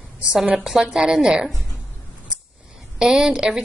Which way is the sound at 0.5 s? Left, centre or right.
Centre.